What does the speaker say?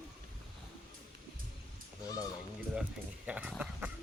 ನೋಡ, ಹಂಗಿಡ್ದ ಹಂಗೆ.